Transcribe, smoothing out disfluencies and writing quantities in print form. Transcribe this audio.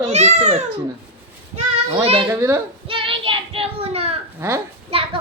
আমি দেখতে পাচ্ছি না। আমায় দেখাবি না? হ্যাঁ।